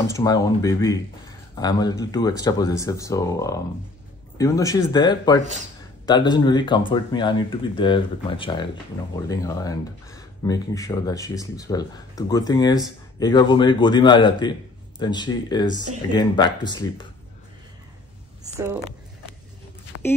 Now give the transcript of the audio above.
Comes to my own baby, I'm a little too extra possessive. So even though she's there, but that doesn't really comfort me. I need to be there with my child, holding her and making sure that she sleeps well. The good thing is, एक बार वो मेरी गोदी में आ जाती, then she is again back to sleep. So.